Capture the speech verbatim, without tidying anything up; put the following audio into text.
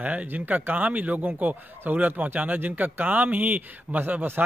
है, जिनका काम ही लोगों को सहूलत पहुंचाना है, जिनका काम ही।